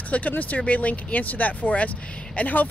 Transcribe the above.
Click on the survey link, answer that for us, and help.